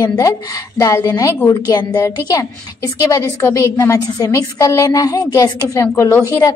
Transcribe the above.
अंदर डाल देना है, गुड़ के अंदर, ठीक है। इसके बाद इसको भी एकदम अच्छे से मिक्स कर लेना है। गैस की फ्लेम को लो ही रखना।